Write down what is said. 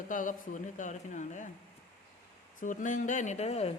9กับ0คือเก่าเด้อพี่น้องเด้อ สูตรหนึ่งเด้อนี่เด้อ